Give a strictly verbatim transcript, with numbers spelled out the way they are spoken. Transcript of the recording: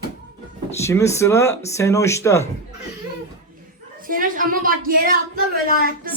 Şimdi sıra Senoş'ta. Senoş ama bak yere atla böyle ayakta.